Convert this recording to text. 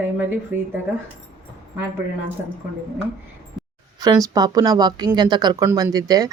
ಟೈಮಲ್ಲಿ ಫ್ರೀ ಇದ್ದಾಗ ಮಾಡಿಬಿಡೋಣ ಅಂತ ಅಂದ್ಕೊಂಡಿದ್ದೀನಿ. ಫ್ರೆಂಡ್ಸ್, ಪಾಪುನ ವಾಕಿಂಗ್ ಅಂತ ಕರ್ಕೊಂಡು ಬಂದಿದ್ದೆ.